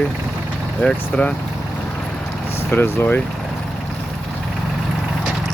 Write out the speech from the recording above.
Екстра з фрезою.